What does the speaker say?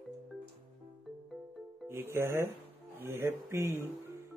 ये क्या है? ये है P।